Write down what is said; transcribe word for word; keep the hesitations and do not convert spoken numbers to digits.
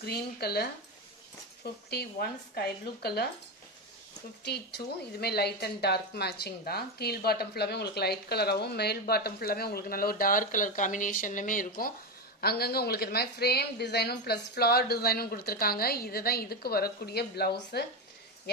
Green colour, fifty one sky blue colour, fifty two இதுவுமே light and dark matching தான். கீழ் bottom ஃபுல்லாமே உங்களுக்கு லைட் கலராகவும் மேல் பாட்டம் ஃபுல்லாமே உங்களுக்கு நல்ல ஒரு டார்க் கலர் காம்பினேஷன்லுமே இருக்கும். அங்கங்கே உங்களுக்கு இது மாதிரி ஃப்ரேம் டிசைனும் ப்ளஸ் ஃப்ளவர் டிசைனும் கொடுத்துருக்காங்க. இதுதான் இதுக்கு வரக்கூடிய ப்ளவுஸு.